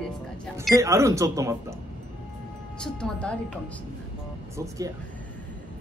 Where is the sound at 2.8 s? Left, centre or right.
Centre.